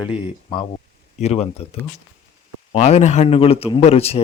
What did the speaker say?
ಮಾವು ಇರುವಂಥದ್ದು. ಮಾವಿನ ಹಣ್ಣುಗಳು ತುಂಬ ರುಚಿಯಾಗಿ.